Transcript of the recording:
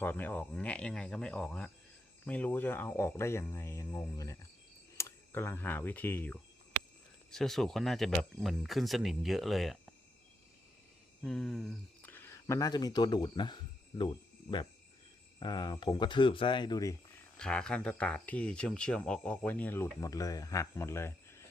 ถอดไม่ออก แงะยังไงก็ไม่ออกฮะ ไม่รู้จะเอาออกได้ยังไงยังงงอยู่เนี่ย กำลังหาวิธีอยู่ เสื้อสูบก็น่าจะแบบเหมือนขึ้นสนิมเยอะเลยอ่ะ มันน่าจะมีตัวดูดนะ ดูดแบบ ผมก็ทืบซะดูดิ ขาขั้นสตาร์ทที่เชื่อมเชื่อมออกออกไว้เนี่ยหลุดหมดเลยหักหมดเลย